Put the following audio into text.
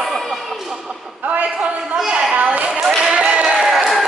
Oh, I totally love that, Allie. That was good.